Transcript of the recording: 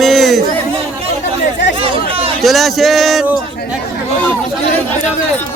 চলে আসেন।